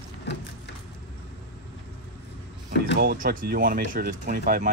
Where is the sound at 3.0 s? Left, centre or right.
Right.